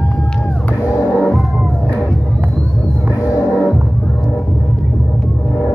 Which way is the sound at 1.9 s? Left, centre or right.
Centre.